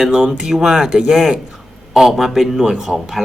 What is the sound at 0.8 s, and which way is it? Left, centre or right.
Speech, right.